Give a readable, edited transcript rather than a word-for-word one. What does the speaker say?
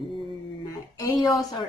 EOS or